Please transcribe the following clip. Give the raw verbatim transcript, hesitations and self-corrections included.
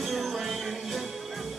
A ranger.